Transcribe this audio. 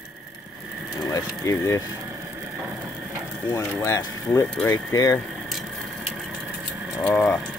And let's give this one last flip right there. Oh.